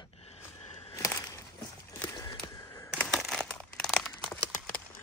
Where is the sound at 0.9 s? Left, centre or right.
Left.